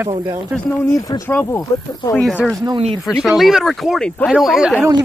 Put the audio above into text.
Phone down. There's no need for trouble. Put the phone down. Please, there's no need for trouble. You can leave it recording. Put the phone down. I don't even.